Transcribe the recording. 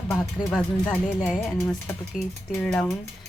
भाकरी भाजून झालेली आहे आणि मस्तपैकी तीळ लावून.